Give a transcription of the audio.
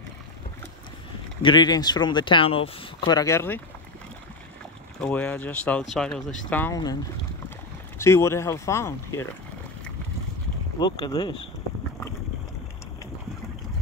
Greetings from the town of Hveragerði. We are just outside of this town and see what I have found here. Look at this.